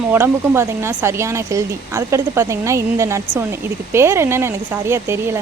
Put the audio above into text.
உடம்புக்கும் பார்த்தீங்கன்னா சரியான ஹெல்தி. அதுக்கடுத்து பார்த்தீங்கன்னா இந்த நட்ஸ் ஒன்று, இதுக்கு பேர் என்னன்னு எனக்கு சரியாக தெரியலை.